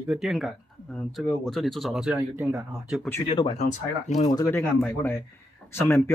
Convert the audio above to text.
一个电感，这个我这里只找到这样一个电感啊，就不去电路板上拆了，因为我这个电感买过来，上面标。